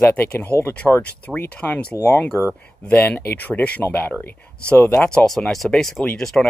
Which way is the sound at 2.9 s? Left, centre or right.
Left.